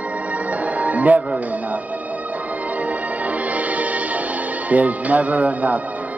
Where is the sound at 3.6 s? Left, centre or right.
Right.